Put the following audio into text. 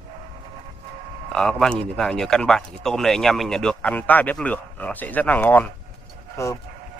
Đó, các bạn nhìn thấy vào nhớ căn bản cái tôm này anh em mình là được ăn tại bếp lửa, nó sẽ rất là ngon, thơm.